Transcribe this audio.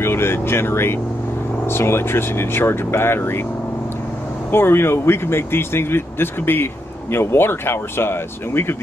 Be able to generate some electricity to charge a battery. Or, you know, we could make these things, this could be, you know, water tower size, and we could